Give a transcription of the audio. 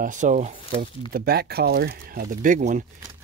So the back collar, the big one,